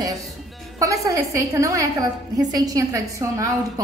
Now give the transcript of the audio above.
Como essa receita não é aquela receitinha tradicional de pão